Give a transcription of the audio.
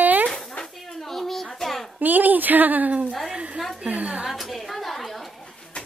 ミミちゃん。ミミちゃん。